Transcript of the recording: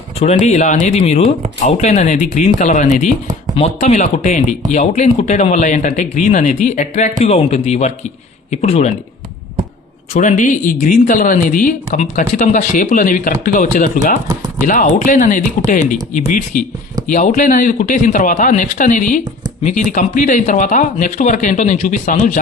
చూడండి, ఇలా అనేది మీరు అవుట్లైన్ అనేది గ్రీన్ కలర్ అనేది మొత్తం ఇలా కుట్టేయండి. ఈ అవుట్లైన్ కుట్టేయడం వల్ల ఏంటంటే గ్రీన్ అనేది అట్రాక్టివ్గా ఉంటుంది ఈ వర్క్కి. ఇప్పుడు చూడండి, ఈ గ్రీన్ కలర్ అనేది ఖచ్చితంగా షేపులు అనేవి కరెక్ట్గా వచ్చేటట్లుగా ఇలా అవుట్లైన్ అనేది కుట్టేయండి ఈ బీడ్స్కి. ఈ అవుట్లైన్ అనేది కుట్టేసిన తర్వాత నెక్స్ట్ అనేది మీకు ఇది కంప్లీట్ అయిన తర్వాత నెక్స్ట్ వర్క్ ఏంటో నేను చూపిస్తాను.